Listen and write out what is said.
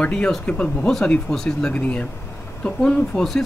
Body है उसके ऊपर बहुत सारी फोर्सेस लग रही हैं, तो उन फोर्सेस।